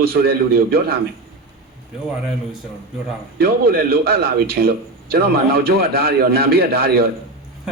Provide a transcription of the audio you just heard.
ဆိုတဲ့လူတွေကိုပြောထားမယ် ပြောပါတယ်လို့ဆိုပြောထားပါ ပြောဖို့လည်းလိုအပ်လာပြီထင်လို့ကျွန်တော်မှနောက်ကျောကဓာတ်တွေရောနံဘေးကဓာတ်တွေရော။